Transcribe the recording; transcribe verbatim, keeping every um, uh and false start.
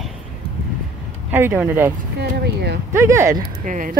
How are you doing today? Good, how are you? Doing good. Good.